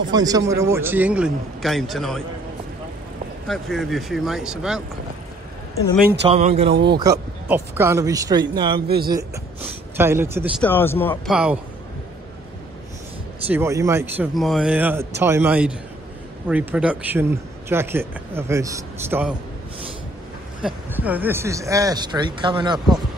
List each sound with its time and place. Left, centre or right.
0.1 s speech: centre
3.4 s speech: centre
6.2 s speech: centre
6.7 s speech: right
7.0 s speech: centre
8.8 s speech: right
9.9 s speech: centre
10.6 s speech: centre
13.5 s speech: centre
20.6 s speech: centre